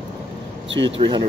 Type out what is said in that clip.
2 300.